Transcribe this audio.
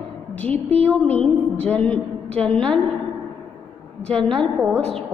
GPO means General Post.